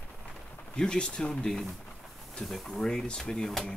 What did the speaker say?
You just tuned in to the greatest video game.